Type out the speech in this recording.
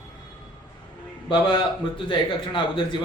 बाबा मृत्यूच्या एका क्षणा अगोदर जीवन.